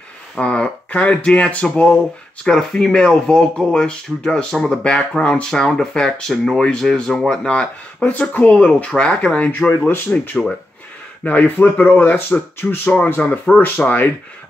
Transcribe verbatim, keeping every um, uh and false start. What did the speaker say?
Uh, kind of danceable. It's got a female vocalist who does some of the background sound effects and noises and whatnot. But it's a cool little track, and I enjoyed listening to it. Now you flip it over, that's the two songs on the first side.